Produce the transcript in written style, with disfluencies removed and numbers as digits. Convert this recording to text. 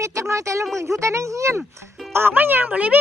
จักหน่อย แต่ละมื้ออยู่แต่ในเฮือน ออกมาย่างบริเว